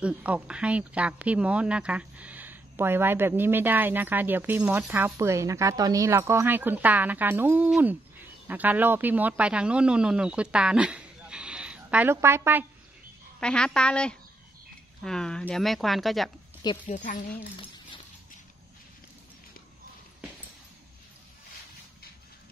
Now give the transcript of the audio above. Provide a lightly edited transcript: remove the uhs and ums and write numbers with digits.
อึออกให้จากพี่มดนะคะ ปล่อยไว้แบบนี้ไม่ได้นะคะ เดี๋ยวพี่มดเท้าเปื่อยนะคะ ตอนนี้เราก็ให้คุณตานะคะนู่นนะคะล่อพี่มดไปทางนู่นนู่นนู่นคุณตานะ ไปลูกไปไป ไปหาตาเลย เดี๋ยวแม่ควานก็จะเก็บอยู่ทางนี้นะคะ